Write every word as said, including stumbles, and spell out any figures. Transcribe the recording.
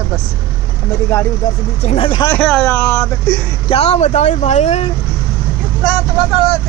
बस मेरी गाड़ी उधर से नीचे ना जाए यार, क्या बताऊँ भाई, कितना थोड़ा।